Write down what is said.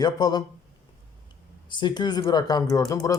Yapalım. 800'lü bir rakam gördüm. Burada